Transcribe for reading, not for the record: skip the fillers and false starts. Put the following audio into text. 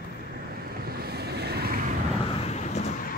(no speech)